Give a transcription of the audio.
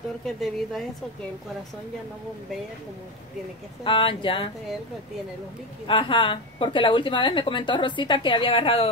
Que debido a eso, que el corazón ya no bombea como tiene que ser. Ah, ya. Entonces él retiene los líquidos. Ajá, porque la última vez me comentó Rosita que había agarrado.